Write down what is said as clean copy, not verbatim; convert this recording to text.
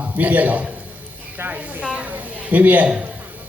วิเวียนเหรอ วิเวียน